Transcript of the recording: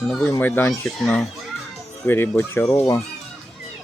Новий майданчик на сквері Бочарова.